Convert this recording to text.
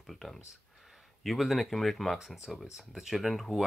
Terms. You will then accumulate marks in service. The children who